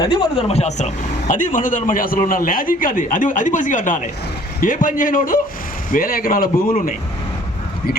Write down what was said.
అది మనుధర్మశాస్త్రం. అది మనుధర్మశాస్త్రంలో ఉన్న లాజిక్. అది అది అది పసిగట్టాలి. ఏ పని చేయనోడు వేల ఎకరాల భూములు ఉన్నాయి.